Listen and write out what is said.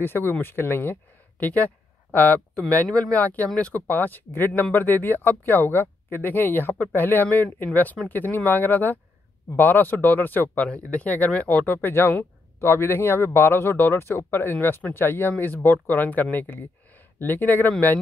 से कोई मुश्किल नहीं है, ठीक है। तो मैनुअल में आके हमने इसको 5 ग्रिड नंबर दे दिया। अब क्या होगा कि देखें यहाँ पर पहले हमें इन्वेस्टमेंट कितनी मांग रहा था, $1200 से ऊपर है। देखें अगर मैं ऑटो पे जाऊँ तो आप ये देखें यहाँ पे $1200 से ऊपर इन्वेस्टमेंट चाहिए हमें इस बॉट को रन करने के लिए। लेकिन अगर हम मैनुअल